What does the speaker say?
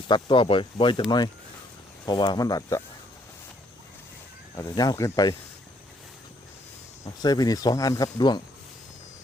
ตัดต่อบ่อยบ่อยจักหน่อย เพราะว่ามันอาจจะ ยาวเกินไป เอาใส่ไปนี่สองอันครับด้วง